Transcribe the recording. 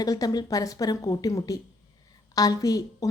തമ്മിൽ പരസ്പരം കൂട്ടിമുട്ടി. ആൽഫി.